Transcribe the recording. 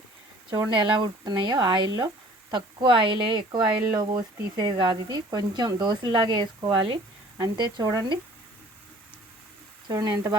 చూడండి ఎలా ఉడుకుతున్నాయో ఆయిల్లో. తక్కువ ఆయిలే, ఎక్కువ ఆయిల్లో పోసి తీసేది కాదు ఇది. కొంచెం దోశలాగా వేసుకోవాలి అంతే. చూడండి చూడండి ఎంత బాగా.